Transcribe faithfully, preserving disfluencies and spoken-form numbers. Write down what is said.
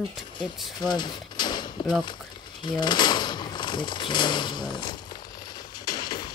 Its first block here, which is, well.